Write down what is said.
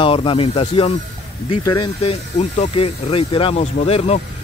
Ornamentación diferente, un toque, reiteramos, moderno.